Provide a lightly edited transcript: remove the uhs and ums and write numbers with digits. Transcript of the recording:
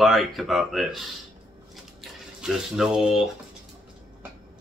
Like about this, there's no